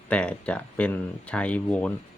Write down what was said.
แต่จะเป็นใช้โวลต์